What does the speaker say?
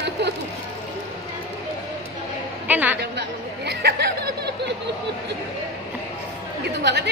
Enak. Gitu banget ya.